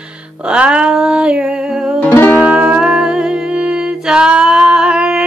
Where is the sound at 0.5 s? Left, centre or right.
Centre.